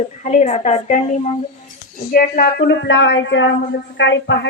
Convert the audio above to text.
खाली राहतात, त्यांनी मग गेटला कुलूप लावायचं. मग सकाळी पहाटे.